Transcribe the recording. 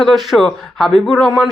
সদস্য হাবিবুর রহমান।